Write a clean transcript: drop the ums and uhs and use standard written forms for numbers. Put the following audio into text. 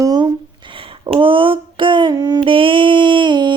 ఒక్కండే.